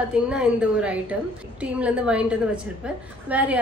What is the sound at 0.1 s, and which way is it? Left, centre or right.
A woman's voice, centre.